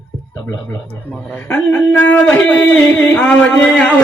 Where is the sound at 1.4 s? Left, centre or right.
Left.